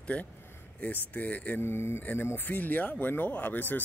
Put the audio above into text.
En hemofilia, bueno, a veces.